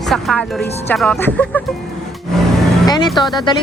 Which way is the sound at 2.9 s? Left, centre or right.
Centre.